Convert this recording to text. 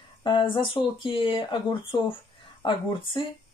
засолки огурцов. Огурцы.